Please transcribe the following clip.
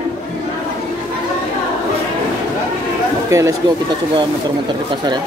Oke, let's go, kita coba muter-muter di pasar ya.